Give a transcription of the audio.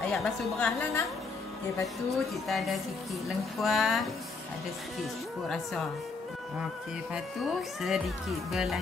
Ayak basuh beras lah nah. Okay, lepas tu kita ada sikit lengkuas, ada sikit cukup rasa. Okey, lepas tu sedikit.